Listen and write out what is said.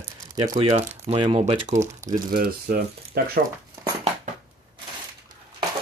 Яку я моєму батьку відвез. Так що.